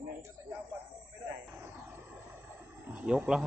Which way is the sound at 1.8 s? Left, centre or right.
Right.